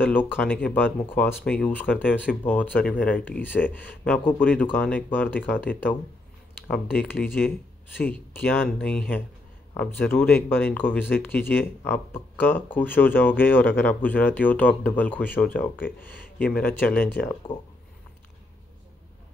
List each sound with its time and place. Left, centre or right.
0.0 s speech: centre